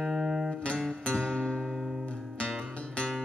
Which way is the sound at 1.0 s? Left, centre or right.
Centre.